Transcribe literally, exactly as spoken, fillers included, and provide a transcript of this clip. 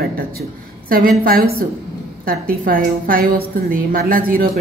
పెట్టచ్చు. Seven fives thirty five, five వస్తుంది. మరలా జీరో.